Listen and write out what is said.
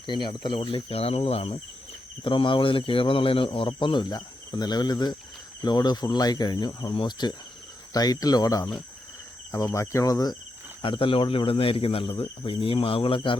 ഇനി അടുത്ത ലോഡിലേക്ക് കയറാനുള്ളതാണ്. ഇത്ര മാവുകൾ ഇതിൽ കയറുമെന്നുള്ളതിന് ഉറപ്പൊന്നുമില്ല. അപ്പോൾ നിലവിലിത് ലോഡ് ഫുള്ളായി കഴിഞ്ഞു. Almost tight ലോഡാണ്. അപ്പോൾ ബാക്കിയുള്ളത് അടുത്ത ലോഡിൽ വിടുന്നതായിരിക്കും നല്ലത്. അപ്പോൾ ഇനിയും മാവുകളൊക്കെ.